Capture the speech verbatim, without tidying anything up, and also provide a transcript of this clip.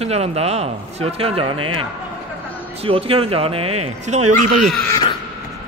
잘한다. 지 어떻게 하는지 아네. 지 어떻게 하는지 아네. 지성아, 여기 빨리.